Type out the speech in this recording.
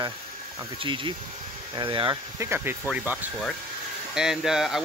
On Kijiji. There they are. I think I paid 40 bucks for it. And I